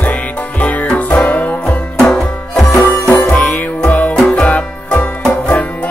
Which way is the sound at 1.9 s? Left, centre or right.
Centre.